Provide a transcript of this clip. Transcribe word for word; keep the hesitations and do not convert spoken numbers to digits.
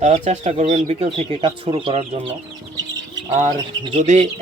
তারা চেষ্টা করবেন বিকেল থেকে কাজ শুরু করার জন্য। আর যদি